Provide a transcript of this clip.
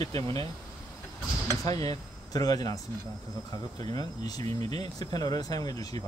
때문에 이 사이에 들어가진 않습니다. 그래서 가급적이면 22mm 스패너를 사용해 주시기 바랍니다.